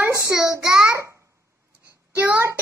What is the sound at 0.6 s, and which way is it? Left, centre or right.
Speech, centre.